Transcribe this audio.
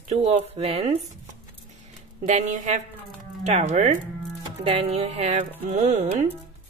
Two of Wands, then you have Tower, then you have Moon.